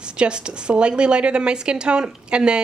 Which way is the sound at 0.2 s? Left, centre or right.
Right.